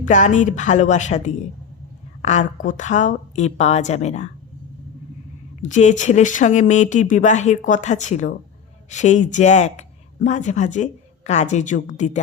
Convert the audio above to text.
প্রাণীর ভালোবাসা দিয়ে, আর কোথাও এ পাওয়া যাবে না। যে ছেলের সঙ্গে মেয়েটির বিবাহের কথা ছিল, সেই জ্যাক মাঝে মাঝে কাজে যোগ দিতে।